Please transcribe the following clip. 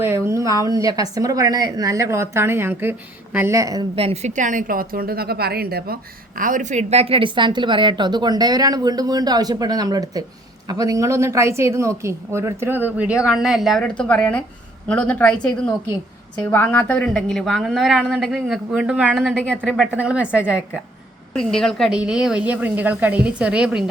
ഒന്നും ആവുന്നില്ല. കസ്റ്റമർ പറയണ നല്ല ക്ലോത്താണ്, ഞങ്ങൾക്ക് നല്ല ബെനിഫിറ്റാണ് ഈ ക്ലോത്ത് കൊണ്ട് എന്നൊക്കെ പറയുന്നുണ്ട്. അപ്പോൾ ആ ഒരു ഫീഡ്ബാക്കിന്റെ അടിസ്ഥാനത്തിൽ പറയാം കേട്ടോ. അത് കൊണ്ടുപോയവരാണ് വീണ്ടും വീണ്ടും ആവശ്യപ്പെടുന്നത് നമ്മളടുത്ത്. അപ്പോൾ നിങ്ങളൊന്ന് ട്രൈ ചെയ്ത് നോക്കി. ഓരോരുത്തരും അത് വീഡിയോ കാണുന്ന എല്ലാവരുടെ അടുത്തും പറയാണ്, നിങ്ങളൊന്ന് ട്രൈ ചെയ്ത് നോക്കി. വാങ്ങാത്തവരുണ്ടെങ്കിൽ, വാങ്ങുന്നവരാണെന്നുണ്ടെങ്കിൽ നിങ്ങൾക്ക് വീണ്ടും വേണമെന്നുണ്ടെങ്കിൽ എത്രയും പെട്ടെന്ന് നിങ്ങൾ മെസ്സേജ് അയക്കുക. പ്രിൻറ്റുകൾക്കടിയിൽ, വലിയ പ്രിൻറ്റുകൾക്കടിയിൽ ചെറിയ പ്രിന്റ്.